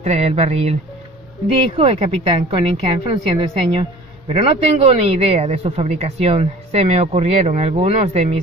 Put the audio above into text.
Trae el barril, dijo el capitán Cunningham frunciendo el ceño, pero no tengo ni idea de su fabricación. Se me ocurrieron algunos de mis